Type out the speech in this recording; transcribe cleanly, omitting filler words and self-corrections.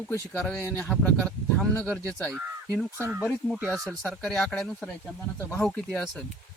चौकशी करावी आणि हा प्रकार थांबणं गरजेचं आहे. ही नुकसान बरीच मोठी असेल. सरकारी आकड्यानुसार या चंदनाचा भाव किती असेल?